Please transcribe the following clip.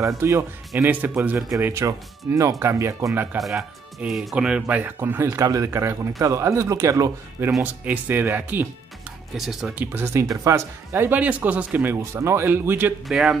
Al tuyo. En este puedes ver que de hecho no cambia con la carga, con el cable de carga conectado. Al desbloquearlo veremos este de aquí. ¿Qué es esto de aquí? Pues esta interfaz. Hay varias cosas que me gustan, ¿no? El widget de